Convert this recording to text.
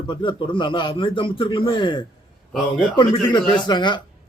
பார்த்தீங்கன்னா தொடர்ந்து அனைத்து அமைச்சர்களுமே ஓப்பன் மீட்டிங்ல பேசுறாங்க.